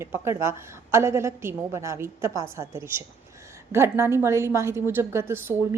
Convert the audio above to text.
પકડવા અલગ અલગ ટીમો બનાવી તપાસ હાથ ધરી છે. ઘટનાની મળેલી માહિતી મુજબ ગત 16મી